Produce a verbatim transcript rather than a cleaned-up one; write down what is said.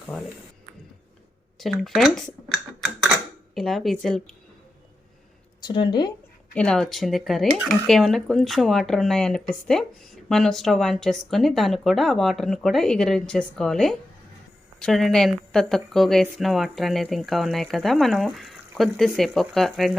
చూడండి ఫ్రెండ్స్, ఇలా విజిల్ చూడండి, ఇలా వచ్చింది కర్రీ. ఇంకేమన్నా కొంచెం వాటర్ ఉన్నాయనిపిస్తే మనం స్టవ్ ఆన్ చేసుకొని దాన్ని కూడా ఆ వాటర్ని కూడా ఎగిరించేసుకోవాలి. చూడండి, ఎంత తక్కువగా వేసిన వాటర్ అనేది ఇంకా ఉన్నాయి కదా. మనం కొద్దిసేపు ఒక రెండు.